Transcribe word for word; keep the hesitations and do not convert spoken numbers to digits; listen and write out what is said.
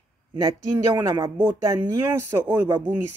Natindi yango na mabota nyonso oyo babungisi.